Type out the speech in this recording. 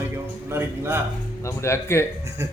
நல்லா இருக்கீங்களா? நம்முடைய அக்கு.